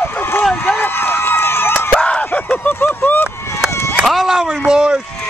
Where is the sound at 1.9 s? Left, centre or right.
Centre.